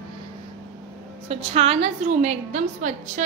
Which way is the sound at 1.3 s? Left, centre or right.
Right.